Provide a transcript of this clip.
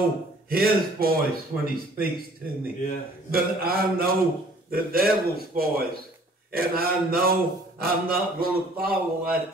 His voice when he speaks to me. Yeah. But I know the devil's voice, and I know I'm not going to follow that.